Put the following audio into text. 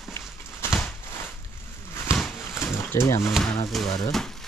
यो चाहिँ हाम्रो नानाको घर हो।